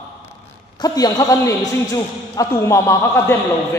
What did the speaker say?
Khatiang kha kan ni mihring chu a tu mah mah kha ka dem lo ve.